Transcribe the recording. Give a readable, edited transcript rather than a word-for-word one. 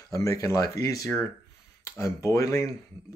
I'm making life easier. I'm boiling.